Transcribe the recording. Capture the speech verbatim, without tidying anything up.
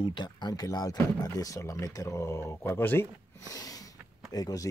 Anche l'altra adesso la metterò qua così e così.